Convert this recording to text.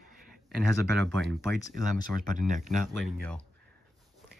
And has a better bite and bites Elasmosaurus by the neck, not letting go.